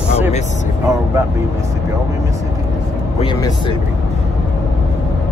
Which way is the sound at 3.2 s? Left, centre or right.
Centre.